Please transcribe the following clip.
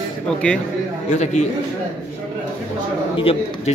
Okay. ये होता है कि जब।